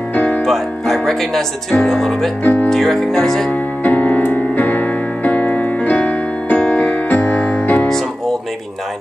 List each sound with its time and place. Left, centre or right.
0.1 s music: left
0.5 s speech: centre
2.4 s speech: left
2.7 s speech: centre
3.8 s keyboard: left
7.6 s music: left